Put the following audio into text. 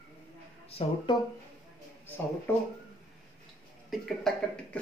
ಸೌಟು ಸೌಟು ಟಿಕ್ ಟಕ್ ಟಿಕ್.